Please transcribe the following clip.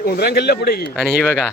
आणि ही बघा.